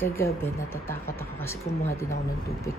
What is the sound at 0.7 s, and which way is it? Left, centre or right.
Speech, centre.